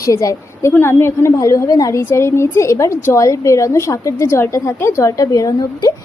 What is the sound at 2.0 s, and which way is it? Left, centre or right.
A woman's voice, left.